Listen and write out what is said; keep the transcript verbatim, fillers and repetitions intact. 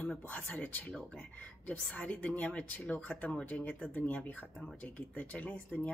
में बहुत सारे अच्छे लोग हैं। जब सारी दुनिया में अच्छे लोग ख़त्म हो जाएंगे तो दुनिया भी ख़त्म हो जाएगी। तो चलें इस दुनिया।